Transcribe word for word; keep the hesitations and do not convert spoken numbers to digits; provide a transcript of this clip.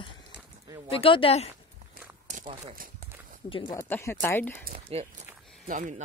We go there. Water. Drink water. Tired? Yeah. No, I mean,